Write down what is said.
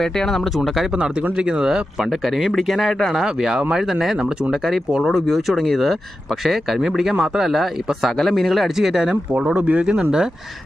വേട്ടയാണ് നമ്മുടെ ചൂണ്ടക്കാർ ഇപ്പോൾ നടത്തിക്കൊണ്ടിരിക്കുന്നത്. പണ്ട് കരിമീൻ പിടിക്കാനായിട്ടാണ് വ്യാപകമായി തന്നെ നമ്മുടെ ചൂണ്ടക്കാർ ഈ പോൾ റോഡ് ഉപയോഗിച്ച് തുടങ്ങിയത്. പക്ഷേ കരിമീൻ പിടിക്കാൻ മാത്രമല്ല, ഇപ്പോൾ സകല മീനുകളെ അടിച്ചു കയറ്റാനും പോൾ റോഡ് ഉപയോഗിക്കുന്നുണ്ട്.